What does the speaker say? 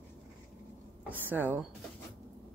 So.